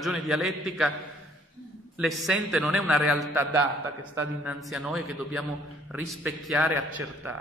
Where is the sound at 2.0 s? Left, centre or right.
Centre.